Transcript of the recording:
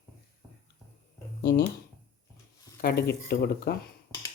ഇനി കടുകിട്ട് കൊടുക്കാം.